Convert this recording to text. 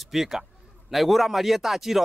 Speaker. Naigure amarieta achire.